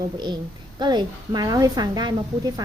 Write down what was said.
ตัวเอง ก็เลยมาเล่าให้ฟังได้มาพูดให้ฟัง